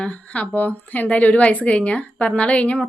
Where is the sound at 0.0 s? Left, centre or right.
Centre.